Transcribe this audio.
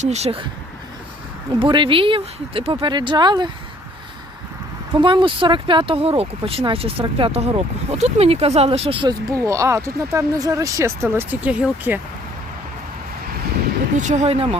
Буревіїв попереджали. По-моєму, з 45-го року, починаючи з 45-го року. Отут мені казали, що щось було. А, тут, напевно, вже розчистилось тільки гілки. Тут нічого й нема.